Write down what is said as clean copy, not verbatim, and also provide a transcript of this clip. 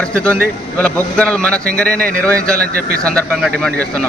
పరిస్థితి ఉంది. ఇవాళ బొగ్గు గనులు మన సింగరేణి నిర్వహించాలని చెప్పి సందర్భంగా డిమాండ్ చేస్తున్నాం.